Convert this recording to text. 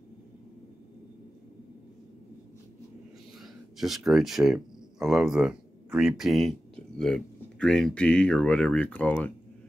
Just great shape. I love the green pea or whatever you call it.